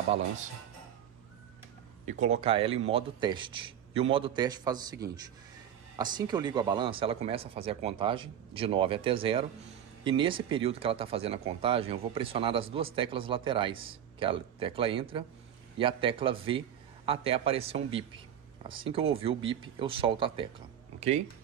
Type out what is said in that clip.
A balança e colocar ela em modo teste. E o modo teste faz o seguinte: assim que eu ligo a balança, ela começa a fazer a contagem de 9 até 0. E nesse período que ela está fazendo a contagem, eu vou pressionar as duas teclas laterais, que é a tecla Entra e a tecla V, até aparecer um bip. Assim que eu ouvir o bip, eu solto a tecla, ok?